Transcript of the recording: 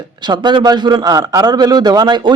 7 ভাগের 22 পূরণ আর, আর ভ্যালু দেওয়া নাই, ওই।